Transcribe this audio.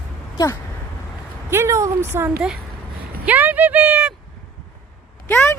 Gel. Gel oğlum sen de. Gel bebeğim. Gel.